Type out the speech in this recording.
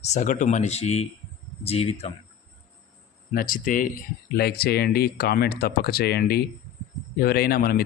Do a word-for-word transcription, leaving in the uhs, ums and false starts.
సగటు మనిషి జీవితం. నచ్చితే లైక్ చేయండి, కామెంట్ తప్పక చేయండి. ఎవరైనా మన.